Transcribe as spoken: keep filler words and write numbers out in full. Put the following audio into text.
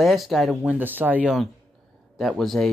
Last guy to win the Cy Young that was a